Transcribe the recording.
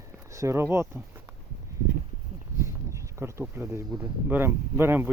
Сировато. Значить, картопля десь буде. Берем.